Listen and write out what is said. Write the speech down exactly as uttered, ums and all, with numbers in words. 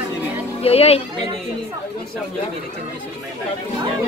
Yoyoy. Many, many changes in my life.